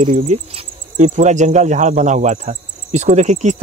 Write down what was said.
रही होगी, ये पूरा जंगल झाड़ बना हुआ था। इसको देखिए किस।